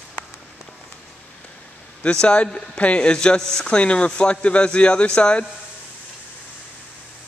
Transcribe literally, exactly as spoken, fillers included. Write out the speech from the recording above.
This side paint is just as clean and reflective as the other side.